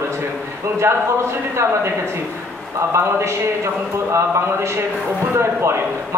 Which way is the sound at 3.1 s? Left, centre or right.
Right.